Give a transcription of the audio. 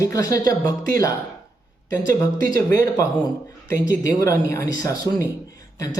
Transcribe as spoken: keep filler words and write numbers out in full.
श्रीकृष्णाच्या भक्तीला, त्यांचे भक्तीचे वेड पाहून त्यांची देवराणी आणि सासूंनी त्यांचा.